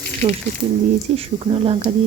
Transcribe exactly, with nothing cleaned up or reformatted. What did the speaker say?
সর্ষের তেল দিয়েছি, শুকনো লঙ্কা দিয়ে।